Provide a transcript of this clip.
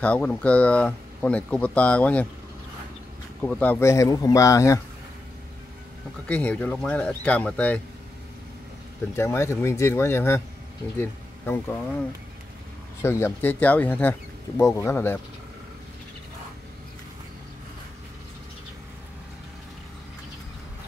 Khảo của động cơ con này Kubota quá nha, Kubota V2403 nha. Nó có ký hiệu cho lốc máy là SKMT. Tình trạng máy thì nguyên zin quá nha em ha, nguyên zin, không có sơn dầm chế cháo gì hết ha. Bô còn rất là đẹp.